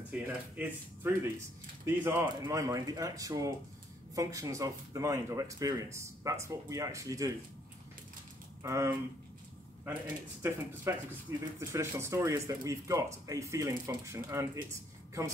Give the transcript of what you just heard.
TNF is through these. These are, in my mind, the actual functions of the mind, of experience. That's what we actually do. And it's a different perspective, because the traditional story is that we've got a feeling function and it comes